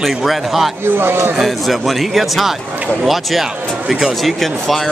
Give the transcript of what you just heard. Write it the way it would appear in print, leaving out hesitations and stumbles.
Red hot, as when he gets hot, watch out, because he can fire.